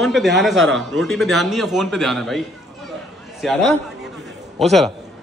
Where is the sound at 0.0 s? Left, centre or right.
Centre.